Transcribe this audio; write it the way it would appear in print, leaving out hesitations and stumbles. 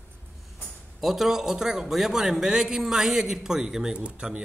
Voy a poner en vez de x más y, x por y, que me gusta a mí.